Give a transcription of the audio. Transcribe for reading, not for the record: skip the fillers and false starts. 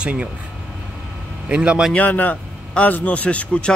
Señor. En la mañana, haznos escuchar.